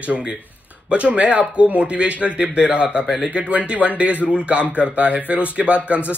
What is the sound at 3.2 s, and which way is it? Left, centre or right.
Speech, right.